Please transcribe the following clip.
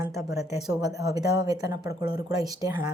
ಅಂತ ಬರುತ್ತೆ. ಸೊ ವಿಧವಾ ವೇತನ ಪಡ್ಕೊಳ್ಳೋರು ಕೂಡ ಇಷ್ಟೇ ಹಣ.